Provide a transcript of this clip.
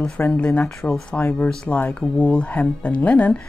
Friendly natural fibers like wool, hemp and linen.